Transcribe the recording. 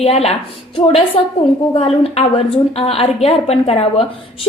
सूर्याला थोडंसं कुंकू घालून आवर्जून अर्घ्य अर्पण करावं.